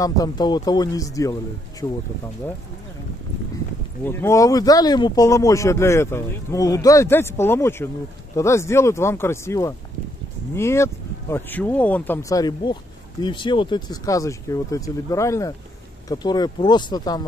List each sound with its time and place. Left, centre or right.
0.0 s speech: centre
4.0 s speech: centre